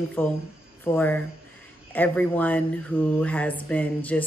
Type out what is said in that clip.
Thankful for everyone who has been just